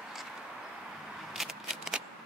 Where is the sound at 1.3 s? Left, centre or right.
Centre.